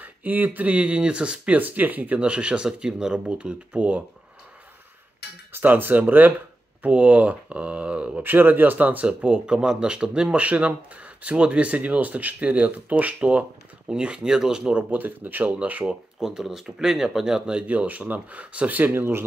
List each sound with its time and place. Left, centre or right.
0.0 s speech: right; by 3.3 s centre
3.3 s speech: right
5.5 s speech: right
6.9 s speech: right
8.2 s speech: right; by 10.3 s centre
10.3 s speech: right
13.8 s speech: centre
14.9 s speech: right
15.8 s speech: centre
16.3 s speech: centre; by 18.9 s right
18.9 s speech: right